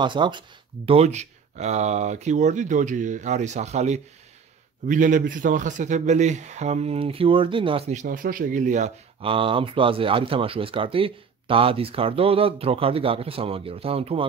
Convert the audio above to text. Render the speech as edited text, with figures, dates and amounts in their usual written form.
მას აქვს dodge keyword-ი, dodge არის ახალი ვილენებისთვის დამახასიათებელი keyword-ი, რაც ნიშნავს, რომ შეგიძლია ამ სვლაზე არ ითამაშო ეს კარტი, დაადისქარდო და draw card-ი გააკეთო სამაგიეროდ. ანუ თუ.